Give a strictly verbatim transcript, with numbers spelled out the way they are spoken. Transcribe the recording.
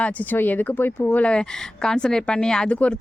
அச்சச்சோ, எதுக்கு போய் பூவில் கான்சன்ட்ரேட் பண்ணி அதுக்கு ஒரு.